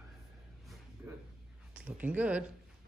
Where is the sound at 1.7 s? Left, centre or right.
Centre.